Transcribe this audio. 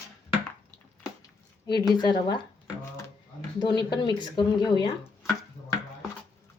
इडलीचा रवा दोन्ही पण मिक्स करून घेऊया.